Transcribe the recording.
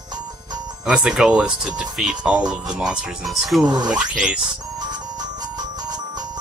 Unless the goal is to defeat all of the monsters in the school, in which case...